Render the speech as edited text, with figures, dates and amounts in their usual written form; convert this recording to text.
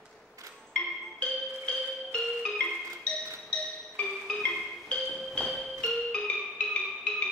(no speech)